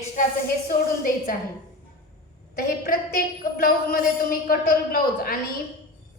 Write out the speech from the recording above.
एक्स्ट्राचं हे सोडून द्यायचं आहे. तर हे प्रत्येक ब्लाऊजमध्ये तुम्ही कटोरी ब्लाऊज आणि